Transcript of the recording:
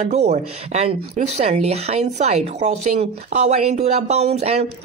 Door and recently hindsight crossing over into the bounds and.